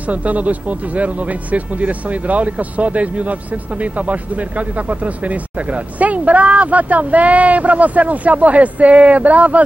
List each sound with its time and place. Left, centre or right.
0.0 s speech: right